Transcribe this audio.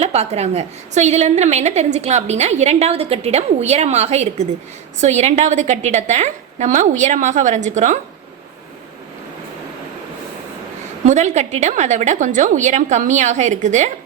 பார்க்குறாங்க. ஸோ இதுலேருந்து நம்ம என்ன தெரிஞ்சுக்கலாம் அப்படின்னா, இரண்டாவது கட்டிடம் உயரமாக இருக்குது. ஸோ இரண்டாவது கட்டிடத்தை நம்ம உயரமாக வரைஞ்சுக்கிறோம். முதல் கட்டிடம் அதை விட கொஞ்சம் உயரம் கம்மியாக இருக்குது.